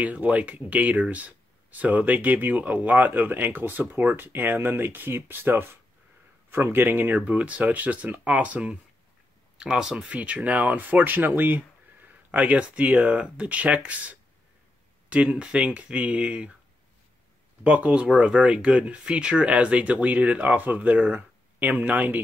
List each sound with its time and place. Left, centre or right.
0.0 s speech: centre
17.6 s speech: right